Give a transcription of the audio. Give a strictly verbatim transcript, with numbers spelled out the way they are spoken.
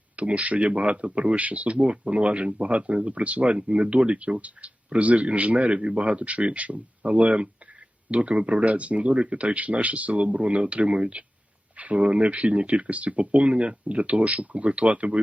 тому що є багато перевищень службових повноважень, багато недопрацювань, недоліків, призив інженерів і багато чого іншого. Але доки виправляються недоліки, так чи інакше сили оборони отримують в необхідній кількості поповнення для того, щоб комплектувати бойові.